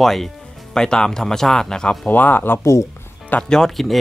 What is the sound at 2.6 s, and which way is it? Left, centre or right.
Speech, left.